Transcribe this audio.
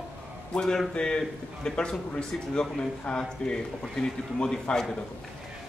Whether the person who receives the document has the opportunity to modify the document.